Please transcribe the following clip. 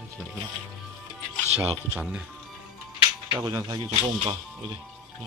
シャークちゃんね。シャークちゃん最近そこんか。おいで。